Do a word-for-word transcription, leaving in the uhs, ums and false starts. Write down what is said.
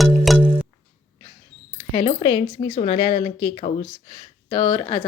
Hello friends, मी सोनाली आला cake house. तर आज.